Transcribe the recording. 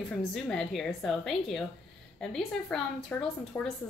From ZooMed here, so thank you. And these are from Turtles and Tortoises